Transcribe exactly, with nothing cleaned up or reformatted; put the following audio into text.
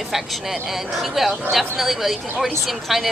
Affectionate, and he will, he definitely will. You can already see him kind of.